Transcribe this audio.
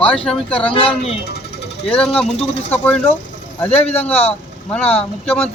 పారిశ్రామిక రంగాన్ని ఏ విధంగా ముందుకు తీసుకుపోయిండో అదేవిధంగా మన ముఖ్యమంత్రి.